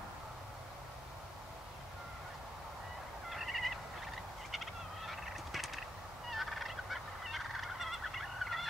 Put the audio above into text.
(no speech)